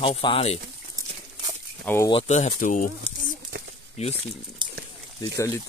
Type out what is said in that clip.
How far leh? Our water have to use little little.